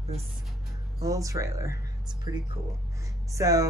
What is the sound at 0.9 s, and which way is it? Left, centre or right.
Speech, centre.